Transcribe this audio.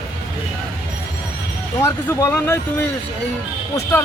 তোমার কিছু বলার নাই, তুমি এই পোস্টার।